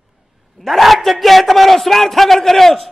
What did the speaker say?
દરેક જગ્યાએ તમારો સ્વાર્થ આગળ કર્યો છે.